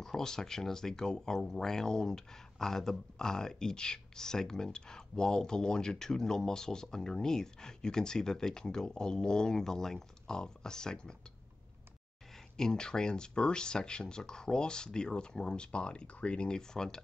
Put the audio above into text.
Cross-section as they go around each segment, while the longitudinal muscles underneath, you can see that they can go along the length of a segment. In transverse sections across the earthworm's body, creating a front